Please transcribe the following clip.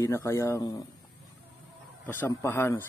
Na kayang pasampahan.